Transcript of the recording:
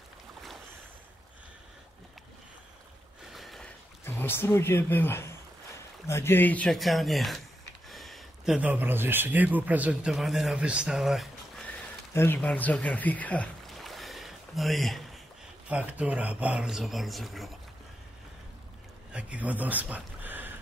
W Ostródzie był Nadziei czekanie. Ten obraz jeszcze nie był prezentowany na wystawach. Też bardzo grafika. No i faktura bardzo, bardzo gruba. Taki wodospad.